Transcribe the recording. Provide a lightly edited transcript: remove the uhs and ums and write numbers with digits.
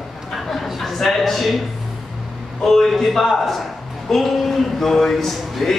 7, 8 e básico. 1, 2, 3.